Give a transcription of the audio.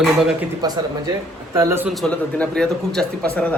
आणि बघा किती पसारा, म्हणजे आता लसूण सोलत होती ना प्रिया, तर खूप जास्ती पसारा झाला.